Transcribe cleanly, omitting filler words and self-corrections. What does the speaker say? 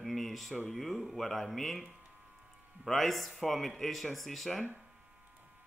Me show you what I mean. Price formed Asian session.